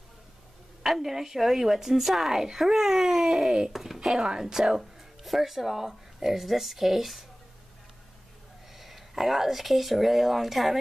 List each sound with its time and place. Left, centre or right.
0.8 s a woman's voice: centre
3.7 s a woman's voice: centre
5.2 s speech: centre
8.7 s speech: centre